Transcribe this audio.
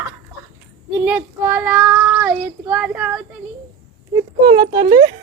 నిన్ను ఎత్తుకోవాలా, ఎత్తుకోవాలా తల్లి. ఎత్తుకోవాలా తల్లి.